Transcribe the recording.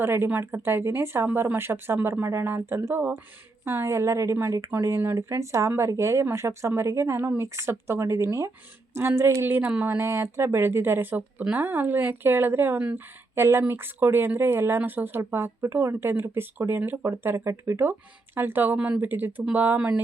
Ready ಮಾಡ್ಕೊತಾ ಇದ್ದೀನಿ. ಸಾಂಬಾರು ಮಸೊಪ್ಪು ಸಾಂಬಾರು ಮಾಡೋಣ ಅಂತಂದು ಎಲ್ಲ ರೆಡಿ ಮಾಡಿ ಇಟ್ಕೊಂಡಿದ್ದೀನಿ ನೋಡಿ ಫ್ರೆಂಡ್ಸ್. ಸಾಂಬಾರಿಗೆ, ಮಸೊಪ್ಪು ಸಾಂಬಾರಿಗೆ ನಾನು ಮಿಕ್ಸ್ ಸೊಪ್ಪು ತೊಗೊಂಡಿದ್ದೀನಿ. ಅಂದರೆ ಇಲ್ಲಿ ನಮ್ಮ ಮನೆ ಹತ್ರ ಬೆಳೆದಿದ್ದಾರೆ ಸೊಪ್ಪನ್ನ. ಅಲ್ಲಿ ಕೇಳಿದ್ರೆ ಒಂದು ಎಲ್ಲ ಮಿಕ್ಸ್ ಕೊಡಿ ಅಂದರೆ ಎಲ್ಲನೂ ಸ್ವಲ್ಪ ಸ್ವಲ್ಪ ಹಾಕ್ಬಿಟ್ಟು ಒಂದು 10 ರುಪೀಸ್ ಕೊಡಿ ಅಂದರೆ ಕೊಡ್ತಾರೆ ಕಟ್ಬಿಟ್ಟು. ಅಲ್ಲಿ ತೊಗೊಂಬಂದ್ಬಿಟ್ಟಿದ್ವಿ. ತುಂಬ ಮಣ್ಣು.